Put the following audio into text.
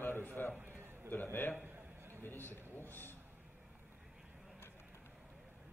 Le phare de la mer, qui a gagné cette course.